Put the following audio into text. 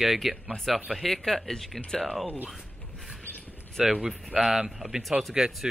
Go get myself a haircut, as you can tell. So I've been told to go to